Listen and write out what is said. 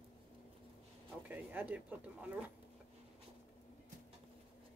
Okay, I did put them on the wrong.